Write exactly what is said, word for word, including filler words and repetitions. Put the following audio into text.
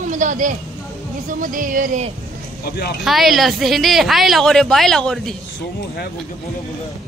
मुदा दे ये सोमो दे यो रे। अभी आप हाय लसेंडे हाय लगो रे बाय लगो रे दी। सोमू है बोल के बोलो बोलो।